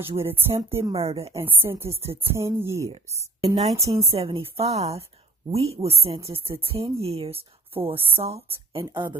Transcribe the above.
With attempted murder and sentenced to 10 years. In 1975, Wheat was sentenced to 10 years for assault and other